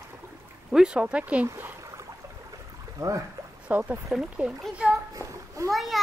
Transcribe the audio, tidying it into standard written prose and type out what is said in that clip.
Ui, o sol tá quente. Ah? O sol tá ficando quente. Então, amanhã.